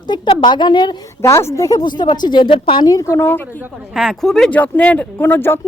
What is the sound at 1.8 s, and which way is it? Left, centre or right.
A woman's voice, left.